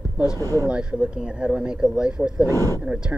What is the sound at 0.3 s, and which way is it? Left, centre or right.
Speech, left.